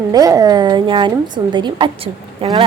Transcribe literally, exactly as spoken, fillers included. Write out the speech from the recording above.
ഉണ്ട്. ഞാനും സുന്ദരിയും അച്ഛനും ഞങ്ങൾ.